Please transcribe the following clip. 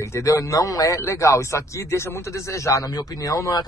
Entendeu? Não é legal. Isso aqui deixa muito a desejar. Na minha opinião, não é.